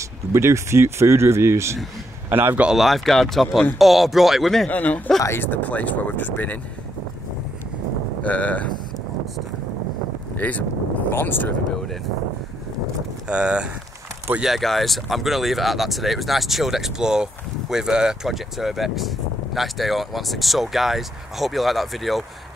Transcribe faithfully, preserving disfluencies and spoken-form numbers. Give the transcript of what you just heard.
We do food reviews, and I've got a lifeguard top on. Oh, I brought it with me. I know. That is the place where we've just been in. Uh, it is a monster of a building. Uh, but yeah, guys, I'm gonna leave it at that today. It was nice chilled explore with uh, Project Urbex. Nice day on once. So guys, I hope you like that video.